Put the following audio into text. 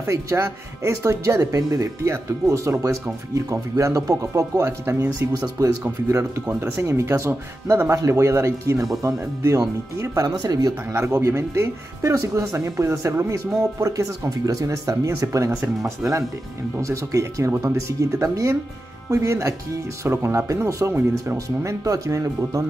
Fecha, esto ya depende de ti, a tu gusto, lo puedes ir configurando poco a poco. Aquí también si gustas puedes configurar tu contraseña. En mi caso nada más le voy a dar aquí en el botón de omitir para no hacer el video tan largo obviamente, pero si gustas también puedes hacer lo mismo porque esas configuraciones también se pueden hacer más adelante. Entonces ok, aquí en el botón de siguiente también. Muy bien, aquí solo con la app en uso. Muy bien, esperamos un momento. Aquí en el botón